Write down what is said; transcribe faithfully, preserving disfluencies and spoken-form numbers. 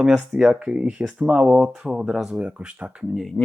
Natomiast jak ich jest mało, to od razu jakoś tak mniej.